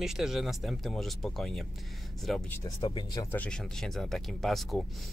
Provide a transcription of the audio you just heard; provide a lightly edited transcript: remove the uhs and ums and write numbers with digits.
Myślę, że następny może spokojnie zrobić te 150-160 tysięcy na takim pasku.